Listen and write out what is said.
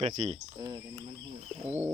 เป็นสิ เออ ตอนนี้มันฮู้ โอ้